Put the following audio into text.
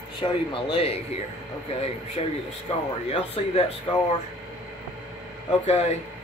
Show you my leg here, okay? Show you the scar. Y'all see that scar? Okay.